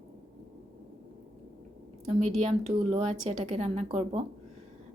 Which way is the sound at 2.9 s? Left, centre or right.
Right.